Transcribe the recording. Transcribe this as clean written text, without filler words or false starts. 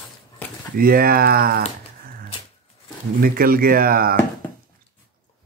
या निकल गया।